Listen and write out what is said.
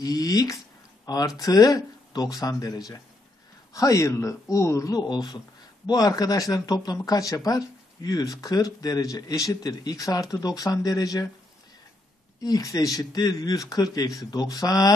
X artı 90 derece. Hayırlı uğurlu olsun. Bu arkadaşların toplamı kaç yapar? 140 derece eşittir x artı 90 derece. X eşittir 140 eksi 90.